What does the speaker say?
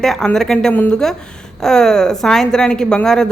అందరికంటే ముందుగా సాయంత్రానికి బంగారు.